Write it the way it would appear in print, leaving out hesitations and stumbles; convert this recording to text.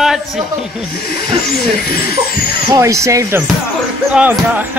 Oh, he saved him. Oh, God.